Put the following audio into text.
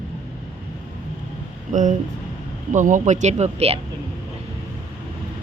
เบอร์ 6 เบอร์ 7 เบอร์ 8